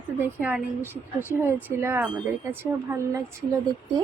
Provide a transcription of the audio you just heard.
তো দেখে অনেক বেশি খুশি হয়েছিল, আমাদের কাছেও ভালো লাগছিল দেখতে।